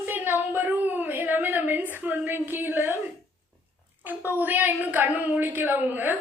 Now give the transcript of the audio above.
நம்பரும் எல்லாமே நான் மென்ஷன் பண்ணுறேன் கீழே. இப்போ உதயா இன்னும் கண்ணு முழிக்கல அவங்க.